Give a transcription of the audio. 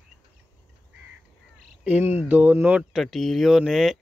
इन दोनों टटीरियों ने।